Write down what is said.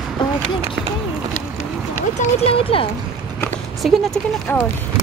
Oh, okay. Wait lang, wait lang, wait lang. Sige na, sige na. Oh.